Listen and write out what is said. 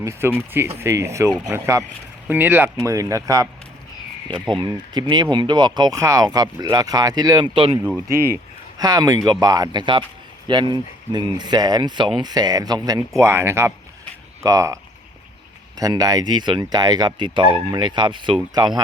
มิตซูบิชิ4สูบนะครับพวกนี้หลักหมื่นนะครับ เดี๋ยวผมคลิปนี้ผมจะบอกคร่าวๆครับ ราคาที่เริ่มต้นอยู่ที่50,000กว่าบาทนะครับ ยัน100,000 200,000 200,000กว่านะครับ ก็ ท่านใดที่สนใจครับติดต่อผมมาเลยครับ 095